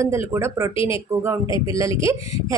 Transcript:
అలసందలు కూడా ప్రోటీన్ ఎక్కువగా ఉంటాయి పిల్లలకి.